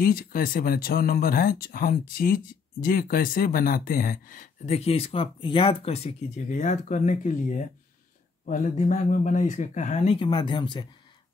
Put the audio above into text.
चीज़ कैसे बने। 6 नंबर है, हम चीज़ें कैसे बनाते हैं। देखिए इसको आप याद कैसे कीजिएगा। याद करने के लिए पहले दिमाग में बनाइए इसके कहानी के माध्यम से।